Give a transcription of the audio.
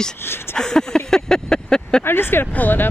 I'm just going to pull it up.